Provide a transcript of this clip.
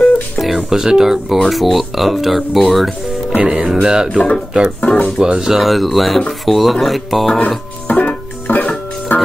There was a dartboard full of dartboard, and in the dartboard was a lamp full of light bulb.